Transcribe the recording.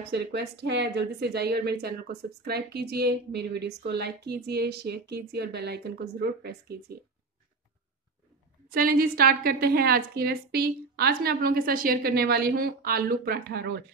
आपसे रिक्वेस्ट है, जल्दी से जाइए और मेरे चैनल को सब्सक्राइब कीजिए, मेरी वीडियोस को लाइक कीजिए, शेयर कीजिए और बेल आइकन को ज़रूर प्रेस कीजिए। चलें जी, स्टार्ट करते हैं आज की रेसिपी। आज मैं आप लोगों के साथ शेयर करने वाली हूँ आलू पराठा रोल।